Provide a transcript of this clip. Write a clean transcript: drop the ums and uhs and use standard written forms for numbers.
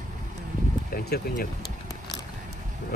Sáng trước cái Nhật.